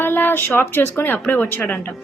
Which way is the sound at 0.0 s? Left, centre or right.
Left.